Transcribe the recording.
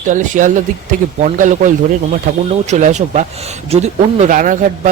তাহলে শিয়ালদা দিক থেকে বনগাঁ লোকাল ধরে তোমরা ঠাকুরনগর চলে আসো, বা যদি অন্য রানাঘাট বা